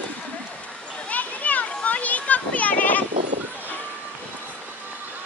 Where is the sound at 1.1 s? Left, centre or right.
Left.